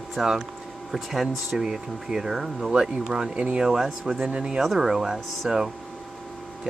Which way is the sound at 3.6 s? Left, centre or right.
Centre.